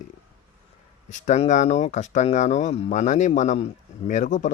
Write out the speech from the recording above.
ఇష్టంగానో కష్టంగానో మనని మనం మెరుగుపరు.